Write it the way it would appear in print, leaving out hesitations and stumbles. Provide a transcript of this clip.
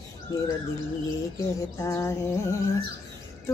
मेरा दिल ये कहता है।